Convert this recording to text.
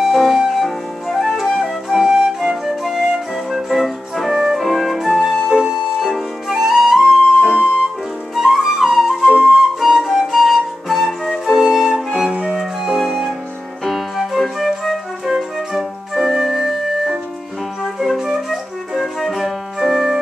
(no speech)